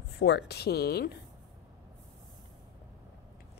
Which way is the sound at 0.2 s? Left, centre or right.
Left.